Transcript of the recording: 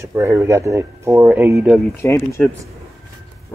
Right here we got the 4 AEW championships.